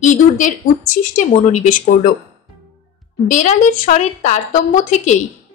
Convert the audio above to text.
ইঁদুরদের উচ্ছিষ্টে মনোনিবেশ করল। বেড়ালের স্বরের তারতম্য থেকেই।